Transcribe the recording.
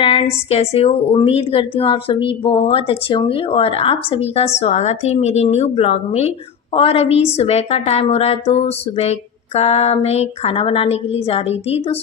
Friends, कैसे हो? उम्मीद करती हूँ आप सभी बहुत अच्छे होंगे और आप सभी का स्वागत है मेरे न्यू ब्लॉग में। और अभी सुबह का टाइम हो रहा है तो सुबह का मैं खाना बनाने के लिए जा रही थी। तो।